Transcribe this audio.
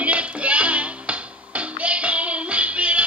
They're gonna rip it.